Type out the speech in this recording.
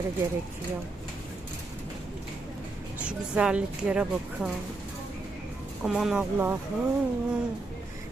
Gerekiyor. Şu güzelliklere bakın. Aman Allah'ım.